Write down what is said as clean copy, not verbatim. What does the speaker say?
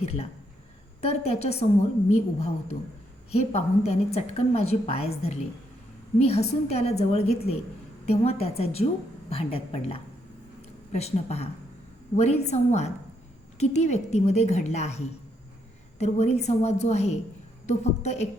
फिरला तर त्याच्यासमोर मी उभा होतो. हे पाहून त्याने चटकन माझे पायच धरले. मी हसून त्याला जवळ घेतले तेव्हा त्याचा जीव भांड्यात पडला. प्रश्न पहा, वरील संवाद किती व्यक्तीमध्ये घडला आहे? तर वरील संवाद जो आहे तो फक्त एक.